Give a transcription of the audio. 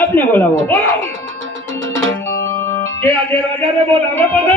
આપને બોલાવો. બોલાવું કે આજે રાજા રે બોલાવે.